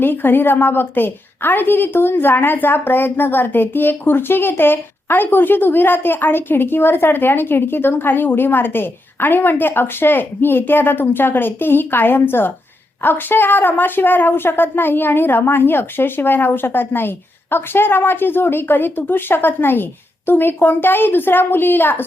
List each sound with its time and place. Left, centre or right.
0.0 s a woman's voice: left